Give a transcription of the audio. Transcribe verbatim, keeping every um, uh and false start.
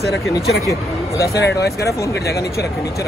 रखिए, नीचे रखिए। उधर से एडवाइस करा, फोन कट जाएगा, नीचे रखिए, नीचे।